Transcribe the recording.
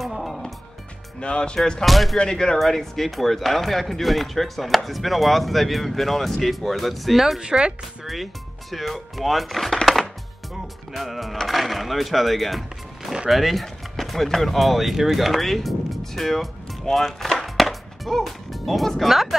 No, Sharers, comment if you're any good at riding skateboards. I don't think I can do any tricks on this. It's been a while since I've even been on a skateboard. Let's see. No tricks? 3, 2, 1. Ooh, no, no, no, no. Hang on. Let me try that again. Ready? I'm going to do an ollie. Here we go. 3, 2, 1. Ooh, almost got it. Not